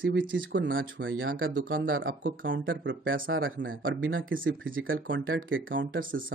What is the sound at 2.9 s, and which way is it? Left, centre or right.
Speech, right.